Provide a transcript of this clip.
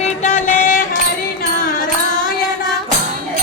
విఠలే Hari Narayana.